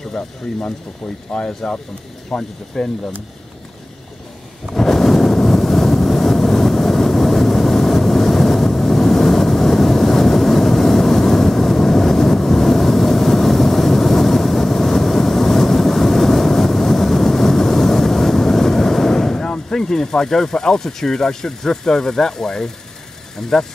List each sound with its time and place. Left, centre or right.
1.3 s speech: left
4.7 s vehicle: centre
19.7 s speech: centre